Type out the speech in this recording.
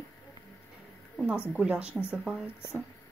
У нас гуляш называется.